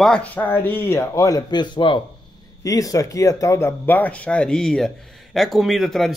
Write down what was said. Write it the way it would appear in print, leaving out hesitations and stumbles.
Baixaria. Olha, pessoal, isso aqui é a tal da baixaria. É comida tradicional.